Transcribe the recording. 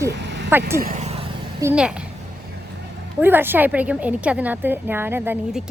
പറ്റി. പിന്നെ ഒരു വർഷമായപ്പോഴേക്കും എനിക്കതിനകത്ത് ഞാനെന്താ നീതിക്ക്.